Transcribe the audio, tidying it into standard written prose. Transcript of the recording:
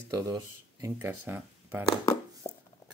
Todos en casa para.